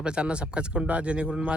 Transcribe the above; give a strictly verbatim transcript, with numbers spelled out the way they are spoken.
आपल्या channel subscribe करून टाका, जेणेकरून.